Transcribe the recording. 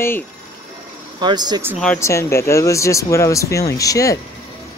8. Hard 6 and hard 10 bit. That was just what I was feeling. Shit.